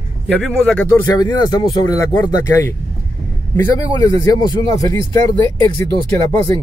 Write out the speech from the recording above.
Ya vimos la 14 Avenida, estamos sobre la cuarta calle. Mis amigos, les deseamos una feliz tarde, éxitos, que la pasen.